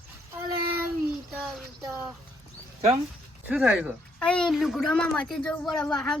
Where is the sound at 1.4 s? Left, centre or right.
Centre.